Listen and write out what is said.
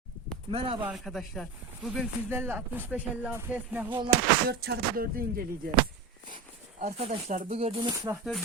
Merhaba arkadaşlar. Bugün sizlerle 6556 S New Holland 4x4'ü inceleyeceğiz. Arkadaşlar, bu gördüğünüz traktör.